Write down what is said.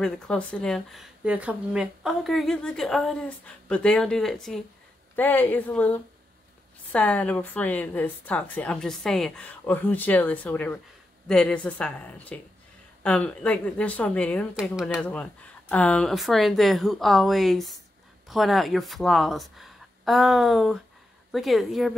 Really close to them, they'll compliment, oh girl, you look good, artist, but they don't do that to you. That is a little sign of a friend that's toxic. I'm just saying, or who's jealous or whatever. That is a sign too. Like there's so many. Let me think of another one. A friend that who always point out your flaws. Oh, look at your